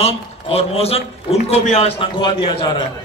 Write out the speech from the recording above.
और मौजन, उनको भी आज तनख्वाह दिया जा रहा है।